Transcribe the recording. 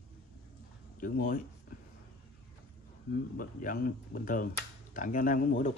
Chữ mũi vẫn bình thường. Tặng cho anh em cái mũi đục.